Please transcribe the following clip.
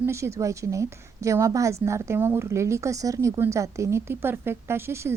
शिजवायची नाहीत. जेव्हा भाजणार तेव्हा उरलेली कसर निघून जाते आणि ती परफेक्ट अशी.